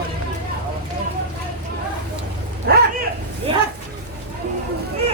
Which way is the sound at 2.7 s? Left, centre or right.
Right.